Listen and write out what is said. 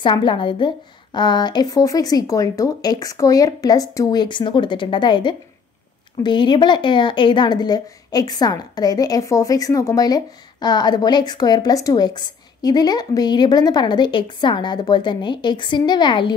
എക്സാമ്പിളാണ്. അതായത് f of x equal to x square plus 2x എന്ന് കൊടുത്തിട്ടുണ്ട്. അതായത് വേരിയബിൾ ഏതാണിതിൽ? എക്സ് ആണ്. അതായത് F of X നോക്കുമ്പോൾ അതിൽ അതുപോലെ x square plus 2x, ഇതിൽ വേരിയബിൾ എന്ന് പറയുന്നത് എക്സ് ആണ്. അതുപോലെ തന്നെ എക്സിന്റെ വാല്യൂ.